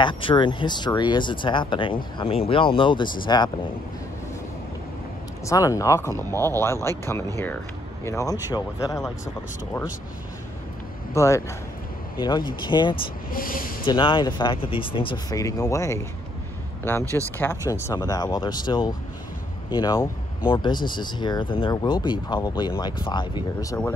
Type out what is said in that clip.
Capturing history as it's happening. I mean, we all know this is happening. It's not a knock on the mall. I like coming here. You know, I'm chill with it. I like some of the stores. But, you know, you can't deny the fact that these things are fading away. And I'm just capturing some of that while there's still, you know, more businesses here than there will be probably in like 5 years or whatever.